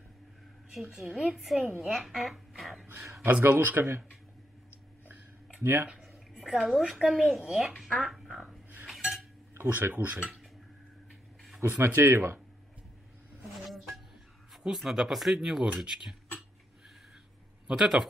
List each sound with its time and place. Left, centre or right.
0.9 s a woman's voice: centre
3.3 s speech: right
5.6 s speech: right
5.9 s a sound: centre
7.0 s speech: centre
9.5 s speech: right
11.6 s speech: right
13.7 s a sound: centre
14.6 s speech: centre
17.6 s speech: centre